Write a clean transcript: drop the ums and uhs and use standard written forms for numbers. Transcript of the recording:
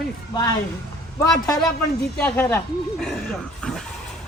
By બા ઠર્યા પણ જીત્યા ખરા.